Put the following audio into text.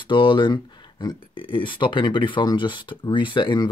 Installing, and it stop anybody from just resetting.